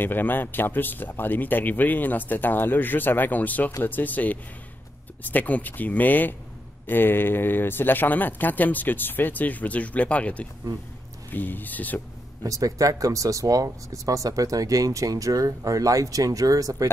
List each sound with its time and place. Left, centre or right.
0.0 s speech: left
12.4 s speech: right